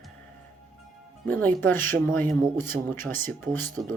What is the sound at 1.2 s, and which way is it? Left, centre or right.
Speech, centre.